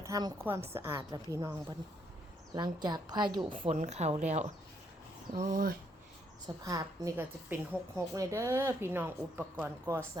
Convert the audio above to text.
ทำความสะอาดแล้วพี่น้องบัดนี้ หลังจากพายุฝนเข้าแล้ว โอ้ย สภาพนี่ก็จะเป็นฮกๆ เลยเด้อพี่น้อง อุปกรณ์ก่อสร้าง